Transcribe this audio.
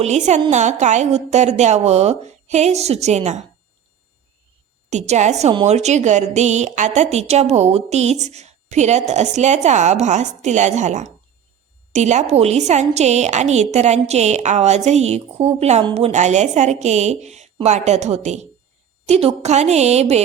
पोलिसांना काय उत्तर द्यावं हे सुचेना. तिच्या समोरची गर्दी आता तिच्या भोवतीच फिरत असल्याचा भास तिला झाला. तिला पोलिसांचे आणि इतरांचे आवाजही खूप लांबून आल्यासारखे वाटत होते. ती दुःखाने.